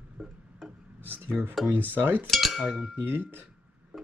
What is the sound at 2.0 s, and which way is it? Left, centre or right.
Speech, right.